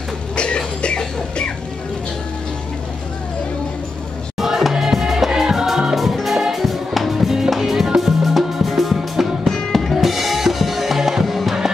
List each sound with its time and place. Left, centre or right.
0.4 s cough: left
4.4 s music: centre
9.7 s drum kit: centre